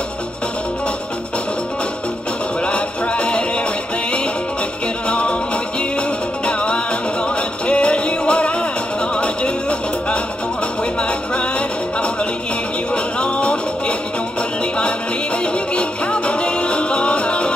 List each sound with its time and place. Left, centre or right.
2.6 s music: left
5.0 s music: left
12.9 s music: left
15.4 s music: left